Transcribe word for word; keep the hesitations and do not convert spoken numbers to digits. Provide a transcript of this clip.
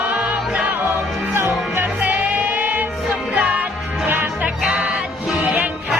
พระองค์ทรงเกษมสำราญงานตการเคียง